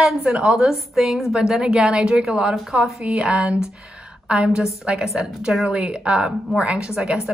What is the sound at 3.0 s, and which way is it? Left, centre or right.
A woman's voice, centre.